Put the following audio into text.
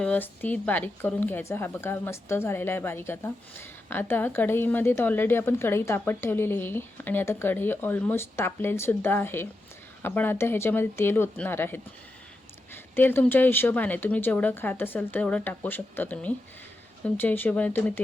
व्यवस्थित बारीक करून घ्यायचा. हा बघा, मस्त झालेला आहे बारीक आता. आता कढईमध्ये तर ऑलरेडी आपण कढई तापत ठेवलेली आहे आणि आता कढई ऑलमोस्ट तापलेलीसुद्धा आहे. आपण आता ह्याच्यामध्ये तेल ओतणार आहेत. तेल तुमच्या हिशोबाने, तुम्ही जेवढं खात असाल तेवढं टाकू शकता तुम्ही. तुमच्या हिशोबाने तुम्ही तेल.